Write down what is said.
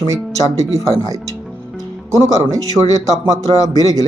4 degree Fahrenheit. কোনো কারণে শরীরের তাপমাত্রা বেড়ে গেলে।